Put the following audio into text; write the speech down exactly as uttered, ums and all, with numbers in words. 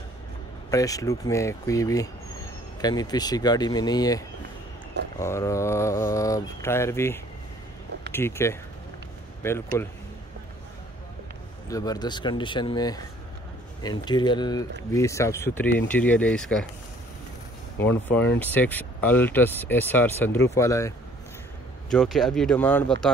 Fresh look में, कोई भी कमी पेशी गाड़ी में नहीं है। और टायर भी ठीक है, बिल्कुल ज़बरदस्त कंडीशन में। इंटीरियर भी साफ़ सुथरी इंटीरियर है इसका। One point six Altus S R sunroof वाला है, जो कि अभी डिमांड बता।